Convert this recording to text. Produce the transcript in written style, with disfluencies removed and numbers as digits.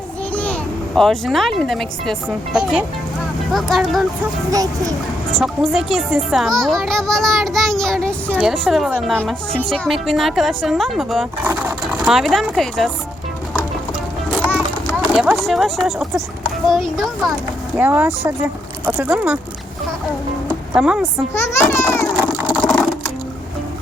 Zili. Orijinal mi demek istiyorsun? Bakayım. Bak arabam çok zeki. Çok mu zekisin sen? Bu arabalardan yarışıyor. Yarış arabalarından mı? Şimşek McQueen'in arkadaşlarından mı bu? Maviden mi kayacağız? Yavaş yavaş yavaş otur. Öldüm vallahi. Yavaş hadi. Oturdun mu? Tamam mısın? Hazırım.